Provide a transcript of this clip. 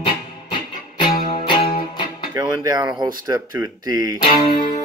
Going down a whole step to a D.